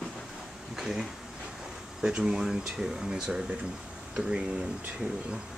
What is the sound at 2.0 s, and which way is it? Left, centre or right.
Speech, centre.